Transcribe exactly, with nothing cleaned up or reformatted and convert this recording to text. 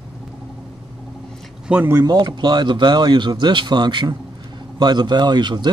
When we multiply the values of this function by the values of this